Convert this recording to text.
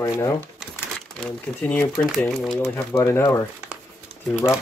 Right now, and continue printing, and we only have about an hour to wrap.